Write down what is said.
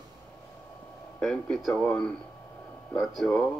אין פתרון לטרור.